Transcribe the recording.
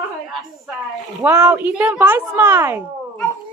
Wow, Ethan, wys my.